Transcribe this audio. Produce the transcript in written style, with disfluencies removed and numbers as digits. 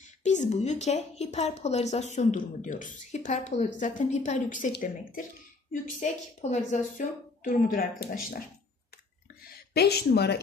Biz bu yüke hiperpolarizasyon durumu diyoruz. Hiperpolarizasyon zaten hiper yüksek demektir. Yüksek polarizasyon durumudur arkadaşlar. 5 numara.